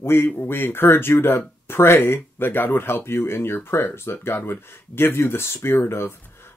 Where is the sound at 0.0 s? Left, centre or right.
Left.